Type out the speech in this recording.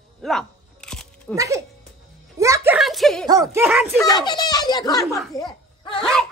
ला। देखी ये केहन छी? हो केहन छी? खा के नहीं आइए घर पर से।